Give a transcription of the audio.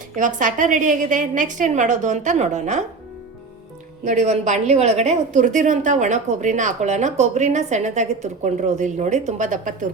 ಇವಾಗ ಸಾಟ ರೆಡಿಯಾಗಿದೆ. ನೆಕ್ಸ್ಟ್ ಏನು ಮಾಡೋದು ಅಂತ ನೋಡೋಣ. ನೋಡಿ, ಒಂದು ಬಾಣಲಿ ಒಳಗಡೆ ತುರಿದಿರೋಂಥ ಒಣ ಕೊಬ್ಬರಿನ ಹಾಕೊಳ್ಳೋಣ. ಕೊಬ್ಬರಿನ ಸಣ್ಣದಾಗಿ ತುರ್ಕೊಂಡಿರೋದು ಇಲ್ಲಿ ನೋಡಿ, ತುಂಬ ದಪ್ಪ.